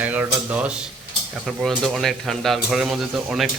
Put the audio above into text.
11:10, এখন পর্যন্ত অনেক ঠান্ডা, আর ঘরের মধ্যে তো অনেক।